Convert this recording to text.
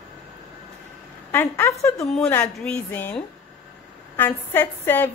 And after the moon had risen and set